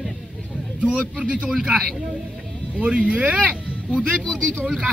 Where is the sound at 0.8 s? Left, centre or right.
Right.